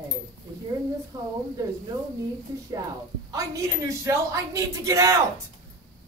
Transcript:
If you're in this home, there's no need to shout. I need a new shell. I need to get out!